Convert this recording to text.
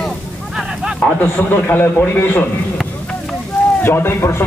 এত সুন্দর খেলার পরিবেশন, যতই।